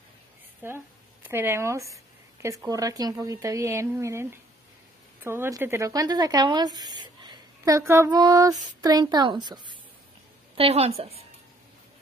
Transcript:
Listo. Esperemos que escurra aquí un poquito bien, miren. Todo el tetero. ¿Cuánto sacamos? Sacamos 30 onzas. 3 onzas.